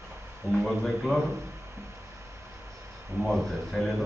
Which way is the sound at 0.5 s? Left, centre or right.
Centre.